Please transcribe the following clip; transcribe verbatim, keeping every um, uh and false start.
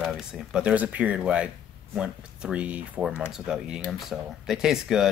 Obviously. But there was a period where I went three, four months without eating them, so they taste good.